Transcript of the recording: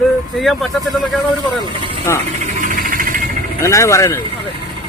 ചെയ്യാൻ പറ്റത്തില്ലെന്നൊക്കെയാണ് അവർ പറയുന്നത്. അങ്ങനെയാണ് പറയുന്നത്. അതെ.